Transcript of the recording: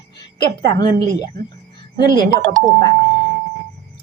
เก็บจากเงินเหรียญ เงินเหรียญหยอดกระปุกอะ